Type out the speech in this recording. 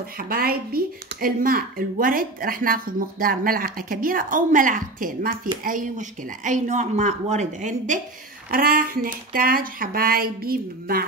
حبايبي الماء الورد، راح ناخذ مقدار ملعقة كبيرة أو ملعقتين، ما في أي مشكلة، أي نوع ماء ورد عندك. راح نحتاج حبايبي.